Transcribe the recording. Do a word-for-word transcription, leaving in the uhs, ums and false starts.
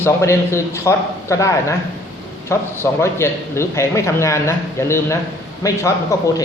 สองประเด็นคือช็อตก็ได้นะ ช็อตสองร้อยเจ็ด หรือแผงไม่ทำงานนะ อย่าลืมนะ ไม่ช็อตมันก็ protect.